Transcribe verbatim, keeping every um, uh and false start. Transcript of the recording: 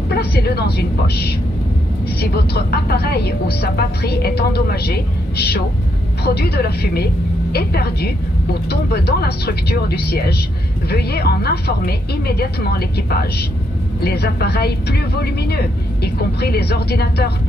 Placez-le dans une poche. Si votre appareil ou sa batterie est endommagée, chaud, produit de la fumée, est perdu ou tombe dans la structure du siège, veuillez en informer immédiatement l'équipage. Les appareils plus volumineux, y compris les ordinateurs.